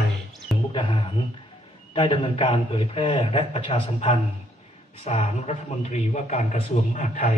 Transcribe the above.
มุกดาหาร ได้ดำเนินการเผยแพร่และประชาสัมพันธ์ สารรัฐมนตรีว่าการกระทรวงมหาดไทย